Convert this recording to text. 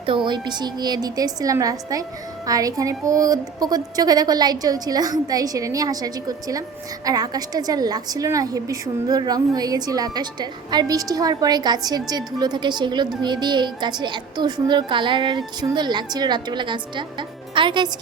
তো ওই পিসিকে দিতে এসেছিলাম রাস্তায়। আর এখানে পোকোর চোখে দেখো লাইট জ্বলছিল, তাই সেটা নিয়ে হাসাহাসি করছিলাম। আর আকাশটা যা লাগছিল না, হেভি সুন্দর রং হয়ে গেছিলো আকাশটার। আর বৃষ্টি হওয়ার পরে গাছের যে ধুলো থাকে সেগুলো ধুয়ে দিয়ে গাছের এত সুন্দর কালার আর কি সুন্দর লাগছিল রাত্রেবেলা গাছটা। আর গাছ।